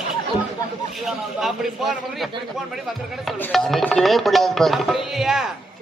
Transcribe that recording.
அப்படி போன் பண்ணி இப்படி போன் பண்ணி வந்திருக்கேன்னு சொல்லுங்க. மறைக்கவே முடியாது பாரு. அப்படி இல்லையா?